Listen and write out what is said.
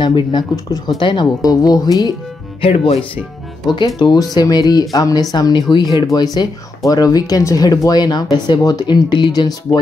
भिड़ना कुछ कुछ होता है ना, वो हुई हेड बॉय से। ओके, तो उससे मेरी आमने सामने हुई हेड बॉय से। और we can say head boy है ना, ऐसे बहुत इंटेलिजेंस बॉय।